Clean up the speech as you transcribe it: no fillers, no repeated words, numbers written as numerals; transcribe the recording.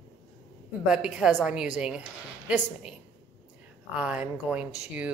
But because I'm using this many, I'm going to